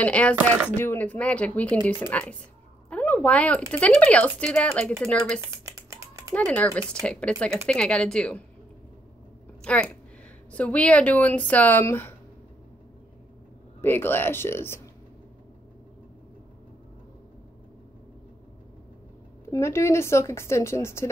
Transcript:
And as that's doing its magic, we can do some eyes. I don't know why. Does anybody else do that? Like, it's a nervous, not a nervous tick, but it's like a thing I gotta do. All right, so we are doing some big lashes. I'm not doing the silk extensions today.